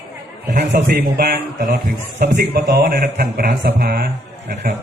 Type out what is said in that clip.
ทั้ง24หมู่บ้านตลอดถึงสมาชิกอบตนะครับท่านประธานสภานะครับ